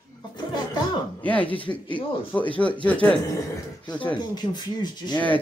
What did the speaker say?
I've put that down. Yeah, just It's yours. It's your turn. It's your turn. Getting confused just Yeah, yet.